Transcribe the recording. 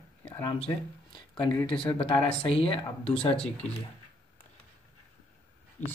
आराम से। Continuity tester बता रहा है सही है। अब दूसरा चेक कीजिए।